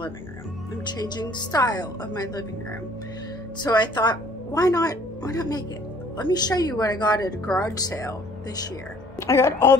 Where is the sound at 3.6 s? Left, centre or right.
Centre.